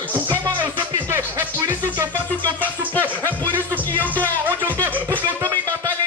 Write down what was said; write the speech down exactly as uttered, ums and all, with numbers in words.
Com calma eu sempre tô, é por isso que eu faço o que eu faço, pô. É por isso que eu tô aonde eu tô, porque eu também batalhei.